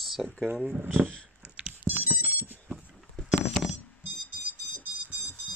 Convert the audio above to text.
Second.